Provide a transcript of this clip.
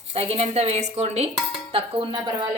తగినంత వేసుకోండి, తక్కువ ఉన్నా పర్వాలేదు.